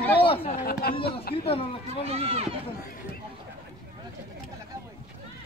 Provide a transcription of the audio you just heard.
Todas. Sí, se las quitan, o las que van a se las quitan.